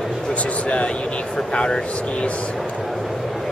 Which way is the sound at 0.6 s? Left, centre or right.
Left.